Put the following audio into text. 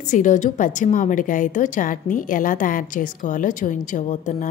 ఈరోజు పచ్చి మామిడికాయతో చాట్ని ఎలా తయారు చేసుకోవాలో చూపించబోతున్నాను.